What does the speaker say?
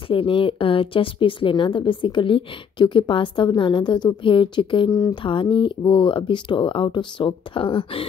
लेने, chest piece लेना था बेसिकली, क्योंकि पास्ता बनाना था, तो फिर चिकन था नहीं, वो अभी out of stock था।